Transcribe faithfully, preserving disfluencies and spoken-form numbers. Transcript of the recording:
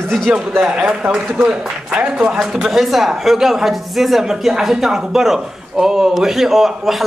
Isdejiyaan ku dhahay. Ceerta horta kooda ceerta waxaad ka bixaysaa xoogaa, waxaad jijisaysaa markii cashirkan aan ku baro oo wixii oo wax.